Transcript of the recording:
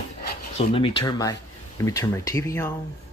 So let me turn my TV on.